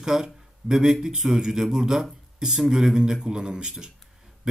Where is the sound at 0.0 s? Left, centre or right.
Centre.